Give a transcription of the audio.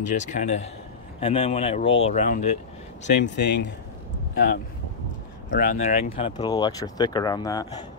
Just kind of, and then when I roll around it, same thing around there, I can kind of put a little extra thick around that.